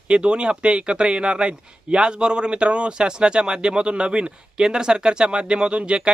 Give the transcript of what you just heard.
हे दोन्ही हप्ते एकत्र येणार नाहीत. याचबरोबर मित्रांनो, शासनाच्या माध्यमातून नवीन केंद्र सरकारच्या माध्यमातून जे काही